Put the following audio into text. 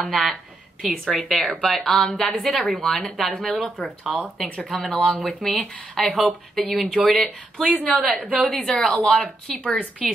On that piece right there. But that is it, everyone. That is my little thrift haul. Thanks for coming along with me. I hope that you enjoyed it. Please know that though these are a lot of keepers pieces,